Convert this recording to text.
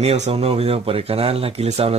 Bienvenidos a un nuevo video para el canal, aquí les habla.